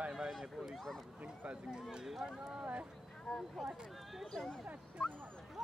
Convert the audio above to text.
I might have all these wonderful things buzzing in there. I know.